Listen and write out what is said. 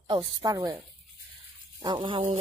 Oh, it's a spider web. I don't know how I'm gonna